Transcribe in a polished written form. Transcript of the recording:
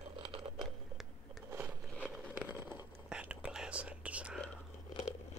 And pleasant sound.